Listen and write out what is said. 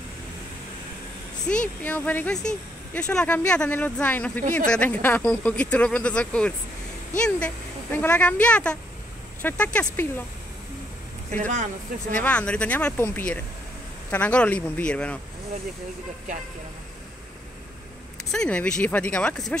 Sì, dobbiamo fare così. Io c'ho la cambiata nello zaino, si pensa che tenga un pochettino pronto soccorso. Niente, tengo la cambiata. C'ho il tacchi a spillo. Se ne vanno, se ne vanno, ritorniamo al pompiere. Stanno ancora lì i pompieri però. Allora lì che chiacchierano. Sentite come invece di fatica, guarda che si